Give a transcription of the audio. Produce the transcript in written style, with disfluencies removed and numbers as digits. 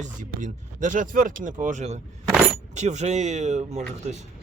Блін. Даже отвертки не положили. Чи вже може хтось.